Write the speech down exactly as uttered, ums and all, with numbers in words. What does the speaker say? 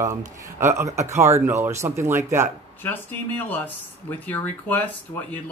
Um, a, a cardinal or something like that. Just email us with your request, what you'd